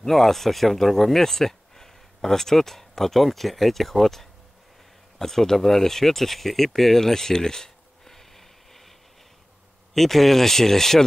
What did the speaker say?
Ну, а совсем в другом месте растут потомки этих вот. Отсюда брались веточки и переносились. И переносились. Все.